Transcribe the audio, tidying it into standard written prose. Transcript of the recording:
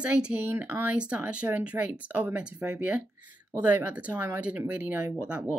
Was 18, I started showing traits of emetophobia, although at the time I didn't really know what that